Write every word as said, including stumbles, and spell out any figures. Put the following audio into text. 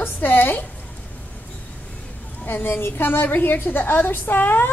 Stay. And then you come over here to the other side.